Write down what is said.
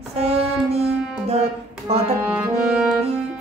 सा नी ध पा ध नी।